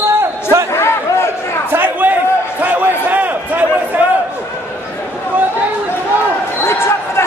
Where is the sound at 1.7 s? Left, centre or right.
Right.